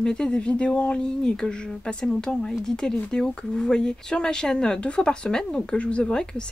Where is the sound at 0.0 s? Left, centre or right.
Centre.